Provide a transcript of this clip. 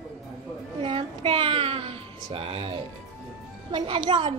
น้ำปลา ใช่ มันอร่อย